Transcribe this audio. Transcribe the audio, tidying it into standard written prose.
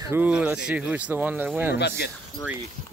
Let's see who's the one that wins. We're about to get three.